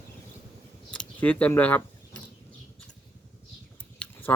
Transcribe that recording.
ชีสเต็มเลยครับ